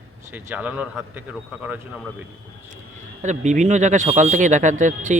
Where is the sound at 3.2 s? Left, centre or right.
Right.